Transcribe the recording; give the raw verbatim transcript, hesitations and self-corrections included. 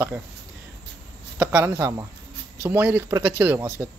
Ya. Tekanan sama. Semuanya diperkecil ya maksudnya.